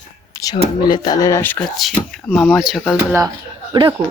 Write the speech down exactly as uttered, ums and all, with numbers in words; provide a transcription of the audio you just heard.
সবাই মিলে তালের রস খাচ্ছি। মামা সকালবেলা ওটা কো।